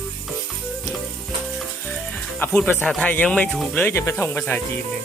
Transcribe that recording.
อ่ะ พูดภาษาไทยยังไม่ถูกเลย จะไปท่องภาษาจีนเลย